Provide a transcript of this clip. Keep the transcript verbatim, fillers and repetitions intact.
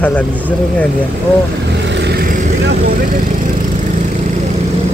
Lan zir nge nia aw.